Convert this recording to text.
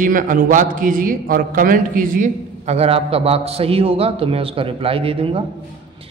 में अनुवाद कीजिए और कमेंट कीजिए। अगर आपका वाक्य सही होगा तो मैं उसका रिप्लाई दे दूंगा।